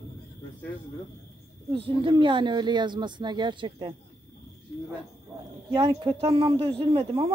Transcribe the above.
Gösteririz biraz. Üzüldüm yani öyle yazmasına gerçekten. Şimdi ben Yani kötü anlamda üzülmedim ama.